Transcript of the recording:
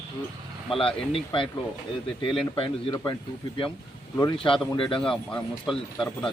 మళ్ళీ ఎండింగ్ పాయింట్లో ఏదైతే tail end point 0.2 ppm chlorine శాతం ఉండే విధంగా మన మున్సిపల్ తరఫున.